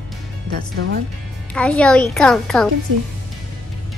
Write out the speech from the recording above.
That's the one. I'll show you. Come, come. You can see.